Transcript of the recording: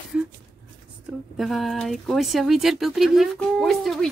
Стой. Давай, Кося вытерпел прививку. Костя.